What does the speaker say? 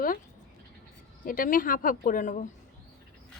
এটা আমি half half করে নেব।